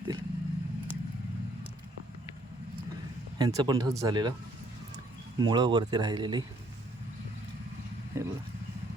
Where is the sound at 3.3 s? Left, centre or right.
Centre.